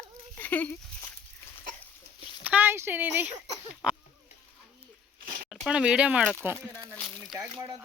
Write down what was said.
Hi Srinidhi. Arpana video ಮಾಡಕ್ಕೂ.